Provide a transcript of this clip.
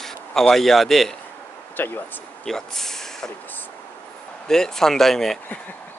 あ、ワイヤーで。じゃあ油圧。油圧。軽いです。で、3代目。